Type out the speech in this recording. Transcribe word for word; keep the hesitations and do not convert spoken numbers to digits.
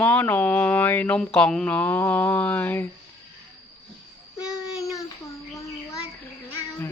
หม้อหน่อย นมกล่องหน่อย แม่น้องของวังวัด